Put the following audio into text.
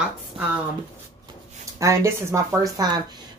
And this is my first time.